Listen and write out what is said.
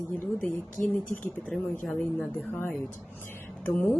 Є люди, які не тільки підтримують, але й надихають. Тому